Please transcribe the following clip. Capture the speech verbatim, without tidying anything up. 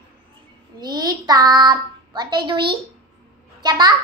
Rita, what are you doing? Chaba?